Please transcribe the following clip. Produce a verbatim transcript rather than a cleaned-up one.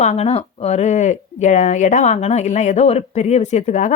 வாங்கணும், ஒரு இடம் வாங்கணும், இல்லை ஏதோ ஒரு பெரிய விஷயத்துக்காக.